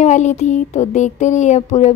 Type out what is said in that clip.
वाली थी। तो देखते रहिए आप पूरा।